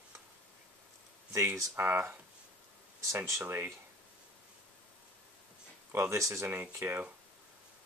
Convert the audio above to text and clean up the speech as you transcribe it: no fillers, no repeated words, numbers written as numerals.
These are essentially, well, this is an EQ.